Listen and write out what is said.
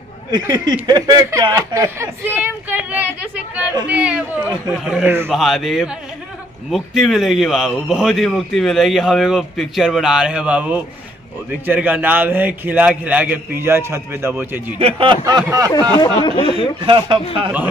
ये क्या है? सेम कर रहे हैं जैसे करते हैं वो। हर महादेव, मुक्ति मिलेगी बाबू, बहुत ही मुक्ति मिलेगी। हम एगो पिक्चर बना रहे हैं बाबू, वो पिक्चर का नाम है खिला खिला के पिज्जा छत पे दबोचे जीजा।